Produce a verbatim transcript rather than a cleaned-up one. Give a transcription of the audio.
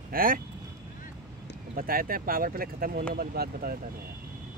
हैं? बताए थे पावर प्ले खत्म होने वाली बात बता देता ना यार।